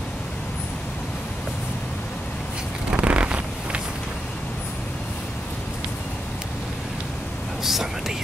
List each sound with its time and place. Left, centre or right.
2.9 s zipper: right
7.6 s whispering: centre